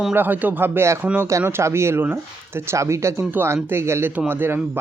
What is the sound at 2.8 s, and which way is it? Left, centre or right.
Speech, right.